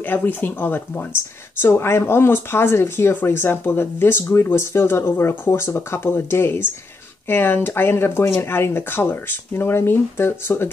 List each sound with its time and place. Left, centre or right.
0.0 s speech: left
5.1 s speech: left